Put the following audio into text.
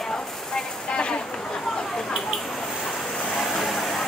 ได้